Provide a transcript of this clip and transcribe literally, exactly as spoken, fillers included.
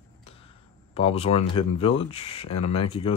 Bulbasaur in the Hidden Village, and a Mankey Goes.